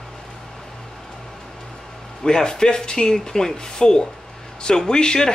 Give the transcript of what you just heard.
We have 15.4. So we should